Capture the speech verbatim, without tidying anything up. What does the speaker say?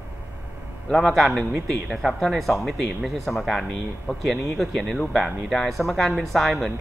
ลำอากาศหนึ่งมิตินะครับ ถ้าใน สอง มิติไม่ใช่สมการนี้พอเขียนอย่างนี้ก็เขียนในรูปแบบนี้ได้ สมการเป็นไซน์เหมือน